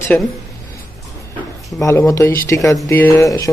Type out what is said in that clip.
ভালো মতো স্টিকার দিয়ে।